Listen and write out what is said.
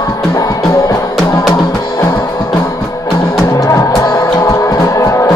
(no speech)